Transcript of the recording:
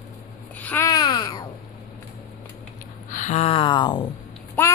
How. How.